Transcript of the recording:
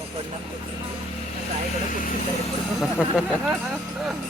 కొండం కూర్చుంది, సాయి కూడా కూర్చుంటాడు ఇప్పుడు.